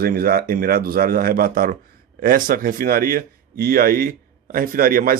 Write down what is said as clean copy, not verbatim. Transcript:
Emirados Árabes arrebataram essa refinaria e aí a refinaria mais